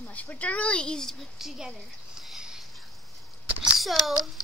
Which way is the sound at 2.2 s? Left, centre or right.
Centre.